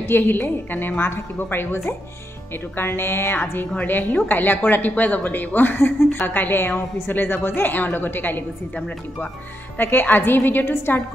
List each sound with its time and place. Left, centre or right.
0.0 s a woman's voice: left
9.8 s a woman's voice: left